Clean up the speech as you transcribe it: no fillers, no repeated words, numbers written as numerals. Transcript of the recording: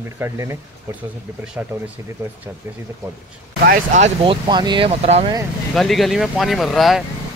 Admit card लेने, परसों से पेपर स्टार्ट होने से लिए, तो चलते हैं सीधे कॉलेज। गाइस आज बहुत पानी है मथुरा में, गली गली में पानी भर रहा है।